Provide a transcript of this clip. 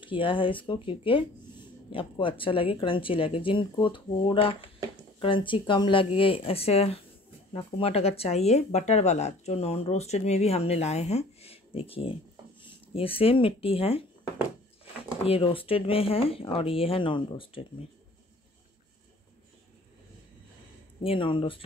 किया है इसको क्योंकि आपको अच्छा लगे, क्रंची लगे। जिनको थोड़ा क्रंची कम लगे ऐसे नकुमट अगर चाहिए बटर वाला, जो नॉन रोस्टेड में भी हमने लाए हैं। देखिए ये सेम मिट्टी है, ये रोस्टेड में है और ये है नॉन रोस्टेड में। ये नॉन रोस्टेड।